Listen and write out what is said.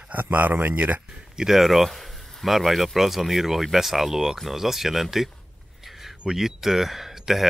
Hát már amennyire. Ide erre a márványlapra az van írva, hogy beszállóakna. Az azt jelenti, hogy itt teher.